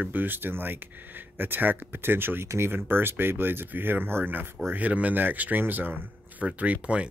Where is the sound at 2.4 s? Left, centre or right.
Right.